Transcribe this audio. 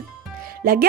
La guerre